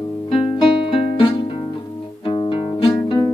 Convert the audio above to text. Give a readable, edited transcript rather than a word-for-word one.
(no speech)